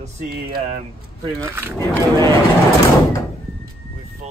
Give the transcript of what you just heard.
You'll see pretty much everywhere. We've